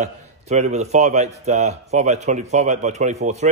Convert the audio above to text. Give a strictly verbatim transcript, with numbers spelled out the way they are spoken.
Threaded with a five eight, uh, five eight twenty, five eight by twenty-four thread.